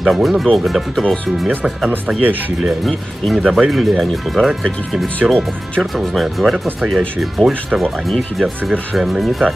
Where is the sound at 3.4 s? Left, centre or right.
Centre.